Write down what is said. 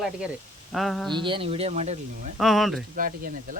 ಪ್ಲಾಟ್ಗೆ ರೀ. ಹಾಂ ಹಾಂ ಈಗೇನು ವಿಡಿಯೋ ಮಾಡಿರ್ಲಿ ನೀವು. ಹಾಂ ಹ್ಞೂ ರೀ. ಪ್ಲಾಟ್ಗೆ ಏನೈತಲ್ಲ.